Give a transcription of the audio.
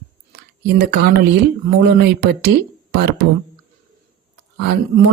இந்த காணொளியில் மூலநோய் பற்றி பார்ப்போம்.